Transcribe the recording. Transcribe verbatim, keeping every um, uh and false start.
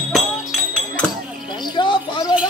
Ganga Parvata.